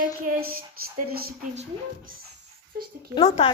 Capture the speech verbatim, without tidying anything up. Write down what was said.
Jakieś czterdzieści pięć minut? Coś takiego. No tak.